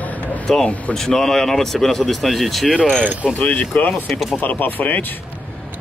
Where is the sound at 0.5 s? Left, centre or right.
Centre.